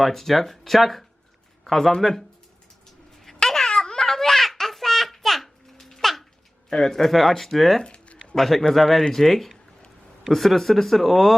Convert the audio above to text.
Açacak. Çak. Kazandın. Evet, Efe açtı. Başak Nazar verecek. Isır ısır ısır. Oo.